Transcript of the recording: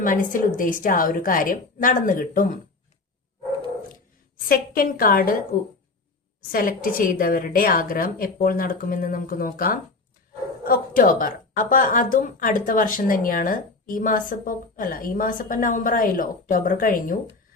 മനസ്സിൽ ഉദ്ദേശിച്ച ആ ഒരു കാര്യം നടന്നു കിട്ടും. Second card select ചെയ്തവരുടെ ആഗ്രഹം എപ്പോൾ നടക്കുമെന്ന് നമുക്ക് നോക്കാം. ഒക്ടോബർ. അപ്പൊ അതും അടുത്ത വർഷം തന്നെയാണ്. ഈ മാസം അല്ല, ഈ മാസം ഇപ്പൊ നവംബർ ആയല്ലോ, ഒക്ടോബർ കഴിഞ്ഞു.